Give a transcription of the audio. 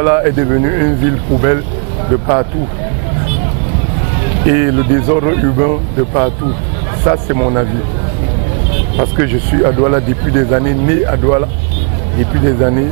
Douala est devenue une ville poubelle de partout. Et le désordre urbain de partout. Ça, c'est mon avis. Parce que je suis à Douala depuis des années, né à Douala depuis des années.